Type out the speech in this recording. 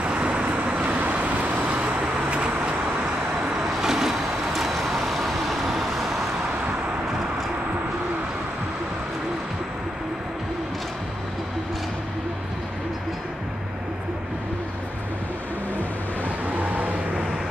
(no speech)